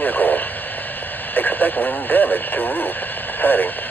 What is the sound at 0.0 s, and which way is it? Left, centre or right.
Radio, left.